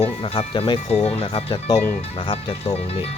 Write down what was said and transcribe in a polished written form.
งนะครับ จะไม่โค้งนะครับ จะตรงนะครับ จะตรงนี่